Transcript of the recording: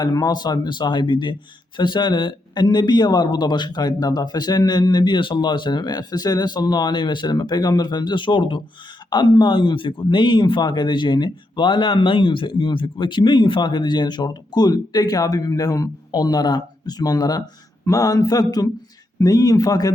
Mal sahibiydi. Fesale ennebiye var burada başka kayıtlarda. Fesale ennebiye sallallahu aleyhi ve sellem. Fesale sallallahu aleyhi ve sellem. Peygamber Efendimiz'e sordu. Amma yunfiku. Neyi infak edeceğini ve ala men yunfiku ve kime infak edeceğini sordu. Kul de ki Habibim lehum onlara, Müslümanlara ma enfaktum neyi infak.